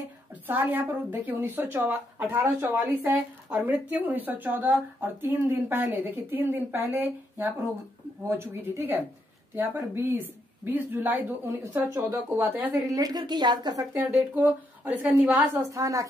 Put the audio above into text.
और साल यहाँ पर देखिए 1844 है और मृत्यु 1914 और 3 दिन पहले, देखिए 3 दिन पहले यहाँ पर हो चुकी थी, ठीक है। तो यहाँ पर 20 जुलाई 1914 को हुआ था। यहाँ से रिलेट करके याद कर सकते हैं डेट को। और इसका निवास स्थान।